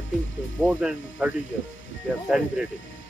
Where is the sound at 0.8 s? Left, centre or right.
Centre.